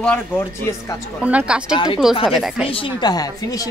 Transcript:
Gorgeous কাজ করা। ওনার কাজটা একটু ক্লোজ ভাবে দেখাই। ফিনিশিংটা, হ্যাঁ, ফিনিশিং।